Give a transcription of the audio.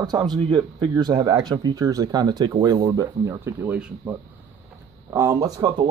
Of times when you get figures that have action features, they kind of take away a little bit from the articulation. But let's cut the